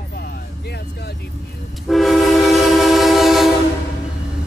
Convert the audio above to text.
Yeah, it's got a GPU.